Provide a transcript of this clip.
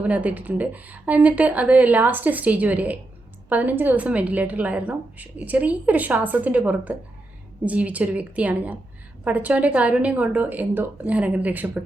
അതിനകത്ത് ഇട്ടിട്ടുണ്ട്. എന്നിട്ട് അത് ലാസ്റ്റ് സ്റ്റേജ് വരെയായി. 15 ദിവസം വെന്റിലേറ്ററിലായിരുന്നു. ചെറിയൊരു ശ്വാസത്തിൻ്റെ പുറത്ത് ജീവിച്ചൊരു വ്യക്തിയാണ് ഞാൻ. പടച്ചോൻ്റെ കാരുണ്യം കൊണ്ടോ എന്തോ ഞാനങ്ങനെ രക്ഷപ്പെട്ടു.